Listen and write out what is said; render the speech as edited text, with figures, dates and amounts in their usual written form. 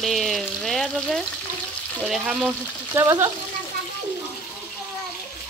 Verde. Lo dejamos. ¿Qué pasó?